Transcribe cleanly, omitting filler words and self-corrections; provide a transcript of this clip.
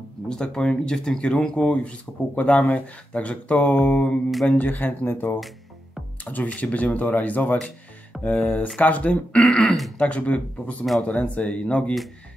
Że tak powiem, idzie w tym kierunku i wszystko poukładamy. Także kto będzie chętny, to oczywiście będziemy to realizować z każdym, tak żeby po prostu miało to ręce i nogi.